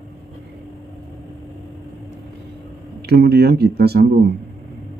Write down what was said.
Kemudian kita sambung.